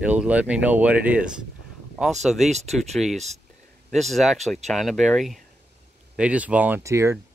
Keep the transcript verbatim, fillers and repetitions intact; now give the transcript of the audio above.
It'll let me know what it is. Also, these two trees, this is actually Chinaberry. They just volunteered.